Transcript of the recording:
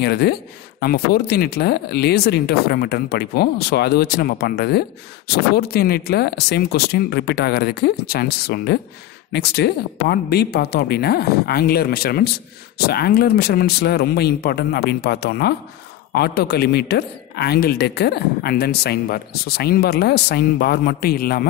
அப்படிங்கிறது நம்ம ஃபோர்த் யூனிட்டில் லேசர் இன்டர்ஃபெரோமீட்டர்னு படிப்போம். ஸோ அதை வச்சு நம்ம பண்ணுறது. ஸோ ஃபோர்த் யூனிட்டில் same question repeat ஆகிறதுக்கு சான்சஸ் உண்டு. Next part B பார்த்தோம் அப்படின்னா angular measurements. So angular மெஷர்மெண்ட்ஸில் ரொம்ப இம்பார்ட்டன்ட் அப்படின்னு பார்த்தோம்னா autocollimator, angle Dekker and then sine bar. So sine பாரில் சைன் பார் மட்டும் இல்லாமல்